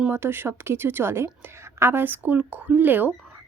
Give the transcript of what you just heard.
মতো সব কিছু চলে। আবার স্কুল খুললেও।